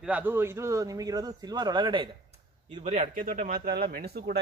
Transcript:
ಇದು ನಿಮಗಿರೋದು ಸಿಲ್ವರ್ ಒಳಗಡೆ ಇದೆ. ಇದು ಬರೀ ಅಡಿಕೆ ತೋಟ ಮಾತ್ರ ಅಲ್ಲ, ಮೆಣಸು ಕೂಡ.